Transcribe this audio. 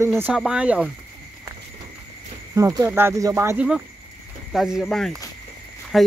នៅសល់បាយអូនមកទៅដើរទៅយកបាយទីមកដើរទៅយកបាយ។